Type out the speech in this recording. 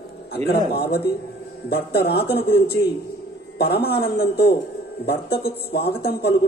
అక్కడ పార్వతి భర్త రాకను గురించి పరమానందంతో భర్తకు స్వాగతం పలుకు.